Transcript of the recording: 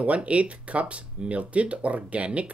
1/8 cups melted organic